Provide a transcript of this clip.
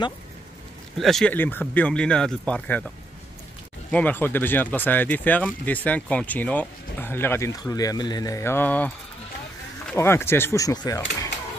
الأشياء اللي مخبيهم لينا هذا ال parc هذا. المهم الخوت، دابا جينا البلاصة هذه Ferme des 5 Continents اللي غادي ندخلوا ليها من هنايا وغنكتشفوا شنو فيها.